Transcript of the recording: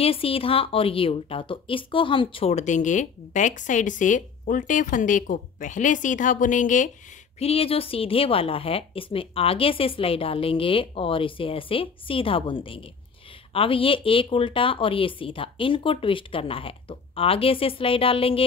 ये सीधा और ये उल्टा, तो इसको हम छोड़ देंगे। बैक साइड से उल्टे फंदे को पहले सीधा बुनेंगे, फिर ये जो सीधे वाला है इसमें आगे से सिलाई डालेंगे और इसे ऐसे सीधा बुन देंगे। अब ये एक उल्टा और ये सीधा, इनको ट्विस्ट करना है तो आगे से सिलाई डाल लेंगे।